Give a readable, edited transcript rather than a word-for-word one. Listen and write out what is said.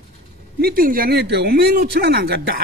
見てんじゃねえって、おめえの面なんか。